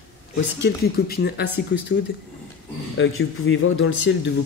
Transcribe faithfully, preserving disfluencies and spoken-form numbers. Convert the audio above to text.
Voici quelques copines assez costaudes euh, que vous pouvez voir dans le ciel de vos